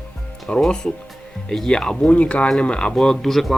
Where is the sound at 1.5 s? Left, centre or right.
Centre.